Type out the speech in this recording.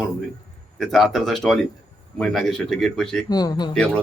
म्हणून आहे. त्याचा अत्तरचा स्टॉल आहे नागेश्वरच्या गेटपाशी एक टेबल.